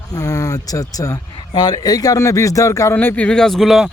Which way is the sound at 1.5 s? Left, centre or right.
Left.